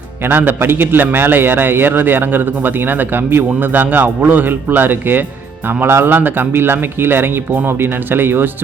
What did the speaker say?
ஏன்னா அந்த படிக்கட்டில் மேலே ஏறுறது இறங்குறதுக்கும் பார்த்தீங்கன்னா அந்த கம்பி ஒன்று தாங்க அவ்வளோ ஹெல்ப்ஃபுல்லாக இருக்குது. நம்மளாலலாம் அந்த கம்பி இல்லாமல் கீழே இறங்கி போகணும் அப்படின்னு நினச்சாலே யோசிச்சு.